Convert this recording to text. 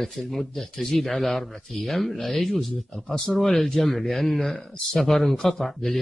المدة تزيد على 4 أيام لا يجوز لك القصر ولا الجمع، لأن السفر انقطع.